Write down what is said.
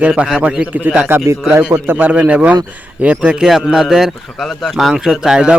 পাশাপাশি কিছু টাকা বিক্রয় করতে পারবেন এবং এ থেকে আপনাদের মাংসের চাহিদাও।